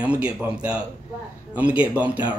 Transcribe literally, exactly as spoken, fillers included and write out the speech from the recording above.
I'm gonna get bumped out. I'm gonna get bumped out.